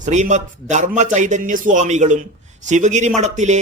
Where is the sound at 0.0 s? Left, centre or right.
Right.